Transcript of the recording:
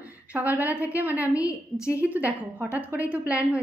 সকালবেলা থেকে মানে আমি যেহেতু দেখো হঠাৎ করেই তো প্ল্যান হয়েছে।